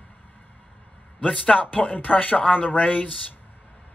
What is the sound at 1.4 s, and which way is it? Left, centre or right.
Speech, left.